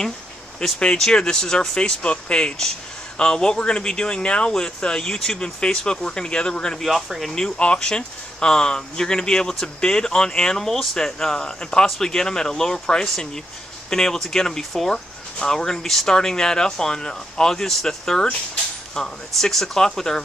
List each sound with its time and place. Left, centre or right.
0.7 s speech: left
1.8 s speech: left
6.8 s speech: centre
7.3 s speech: centre